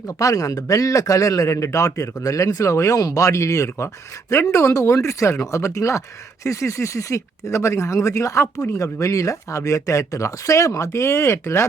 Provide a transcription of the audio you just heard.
இங்கே பாருங்கள், அந்த வெள்ளை கலரில் ரெண்டு டாட் இருக்கும். இந்த லென்ஸில் பாடியிலையும் இருக்கும். ரெண்டும் வந்து ஒன்று சேரணும். அது பார்த்தீங்களா? C C C C C இதை பார்த்தீங்களா? அங்கே பார்த்தீங்களா? அப்போ நீங்கள் அப்படி வெளியில் அப்படி எடுத்துடலாம். சேம் அதே இடத்துல.